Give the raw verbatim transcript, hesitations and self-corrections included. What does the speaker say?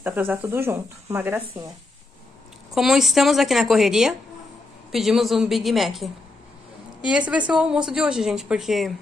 Dá pra usar tudo junto, uma gracinha. Como estamos aqui na correria, pedimos um Big Mac. E esse vai ser o almoço de hoje, gente, porque